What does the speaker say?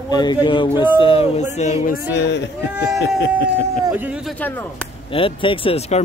There you go. What's up? What's up? What's up? What's your YouTube channel? At Texas Car.